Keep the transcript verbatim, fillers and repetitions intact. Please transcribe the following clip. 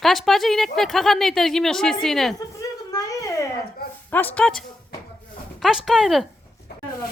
Kaç bacı inekle kakan ne eder yemin şeysiyle. Süpürüyordum dayı. Kaç kaç. Kaç gayrı.